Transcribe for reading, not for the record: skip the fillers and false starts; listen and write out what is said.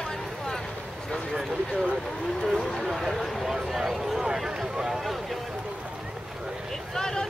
Inside on.